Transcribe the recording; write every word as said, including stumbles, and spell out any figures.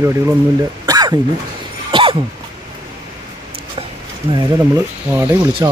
പരിപാടികളൊന്നുമില്ല. ഇനി നേരെ നമ്മൾ വാടക വിളിച്ച.